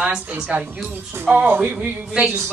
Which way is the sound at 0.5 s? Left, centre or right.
Right.